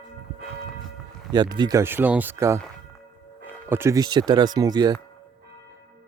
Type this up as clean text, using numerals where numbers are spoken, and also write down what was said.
Jadwiga Śląska. Oczywiście teraz mówię.